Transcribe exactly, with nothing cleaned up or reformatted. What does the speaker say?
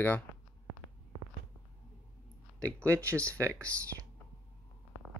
We go. The glitch is fixed.